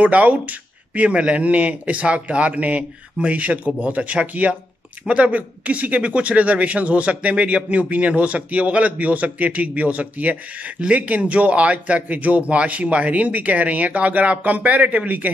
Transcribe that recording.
No doubt PMLN ने, इसहाक डार ने मईशत को बहुत अच्छा किया। मतलब किसी के भी कुछ रिजर्वेशंस हो सकते हैं, मेरी अपनी ओपिनियन हो सकती है, वो गलत भी हो सकती है, ठीक भी हो सकती है, लेकिन जो आज तक जो मुआशी माहिरीन भी कह रहे हैं कि अगर आप कंपैरेटिवली कहें।